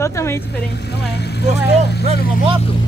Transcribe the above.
Totalmente diferente, não é? Gostou? Não é uma moto?